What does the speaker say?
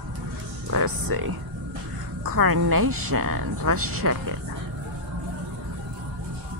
Let's see. Carnation. Let's check it.